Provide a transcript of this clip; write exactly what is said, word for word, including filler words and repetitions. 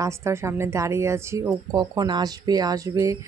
রাস্তার সামনে দাঁড়িয়ে আছি, ও কখন আসবে আসবে।